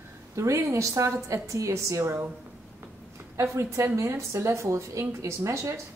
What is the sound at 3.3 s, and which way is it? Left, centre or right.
A woman's voice, right.